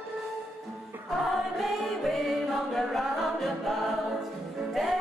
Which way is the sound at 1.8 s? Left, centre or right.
Centre.